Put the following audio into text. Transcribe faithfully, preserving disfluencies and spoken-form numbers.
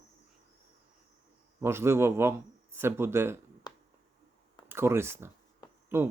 Можливо, вам це буде корисно. Ну,